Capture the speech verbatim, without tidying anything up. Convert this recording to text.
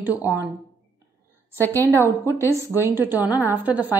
To on. Second output is going to turn on after the five.